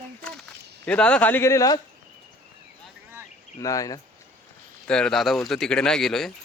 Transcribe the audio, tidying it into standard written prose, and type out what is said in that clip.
हे दादा, खाली गेलेला नाही ना? तर दादा बोलतो तिकडे नाही गेलोय.